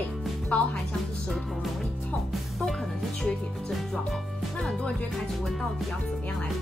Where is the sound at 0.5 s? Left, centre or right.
Left.